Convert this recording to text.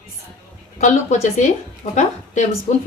కల్లుప్పు వచ్చేసి 1 table spoon.